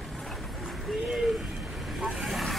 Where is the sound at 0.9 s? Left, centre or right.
Centre.